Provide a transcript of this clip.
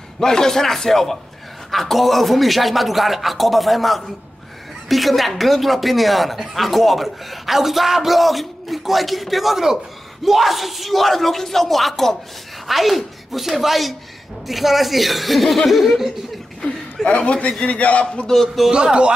Nós dois tá na selva. A cobra, eu vou mijar de madrugada. A cobra vai pica minha glândula peniana. A cobra. Aí eu grito, ah, bro, picou aqui, que pegou, bro. Nossa senhora, bro, o que que você arrumou? A cobra. Aí você vai, tem que falar assim. Aí eu vou ter que ligar lá pro doutor. Doutor,